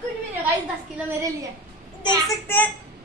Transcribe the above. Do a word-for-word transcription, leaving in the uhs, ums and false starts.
कुछ भी नहीं गाइस, दस किलो मेरे लिए। देख सकते हैं।